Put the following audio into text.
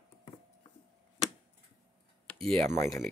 Yeah, I'm not gonna.